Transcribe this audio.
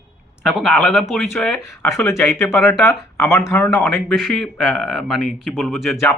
এবং আলাদা পরিচয়ে আসলে যাইতে পারাটা আমার ধারণা অনেক বেশি মানে কি বলবো যে।